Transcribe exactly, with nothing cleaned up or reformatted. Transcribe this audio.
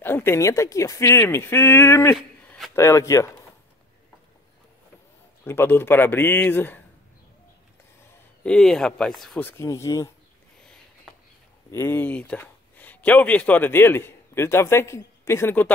A anteninha tá aqui, ó. Firme, firme. Tá ela aqui, ó. Limpador do para-brisa. Ih, rapaz, esse fusquinho aqui, hein? Eita. Quer ouvir a história dele? Eu tava até pensando que eu tava.